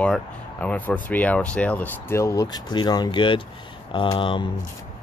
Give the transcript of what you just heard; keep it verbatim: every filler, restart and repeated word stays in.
I went for a three-hour sail. This still looks pretty darn good. Um,